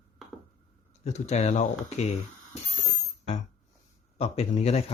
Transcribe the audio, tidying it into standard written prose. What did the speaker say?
เลือกถูกใจแล้วเราโอเค ปรับเป็นตรงนี้ก็ได้ครับ